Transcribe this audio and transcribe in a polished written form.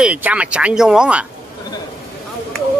加嘛酱油王啊。